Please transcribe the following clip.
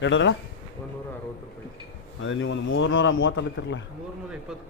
ಹೇಳಿದ್ರಲ್ಲ? 160 ರೂಪಾಯಿ. ಅದೇ ನೀವು ಒಂದು 330 ಅಲ್ಲತ್ತಿರಲ್ಲ. 320.